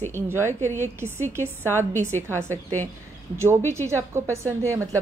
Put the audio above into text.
Enjoy करिए, किसी के साथ भी इसे खा सकते हैं, जो भी चीज़ आपको पसंद है, मतलब।